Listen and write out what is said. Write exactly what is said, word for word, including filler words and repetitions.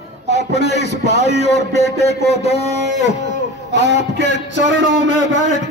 अपने इस भाई और बेटे को दो, आपके चरणों में बैठ।